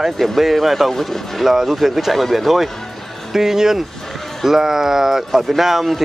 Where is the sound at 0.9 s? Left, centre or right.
Centre.